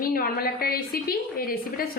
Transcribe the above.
আমি নর্মাল একটা রেসিপি, এই রেসিপিটা।